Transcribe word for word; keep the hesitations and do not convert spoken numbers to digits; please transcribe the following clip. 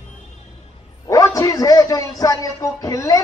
वो चीज है जो इंसानियत को खिलने।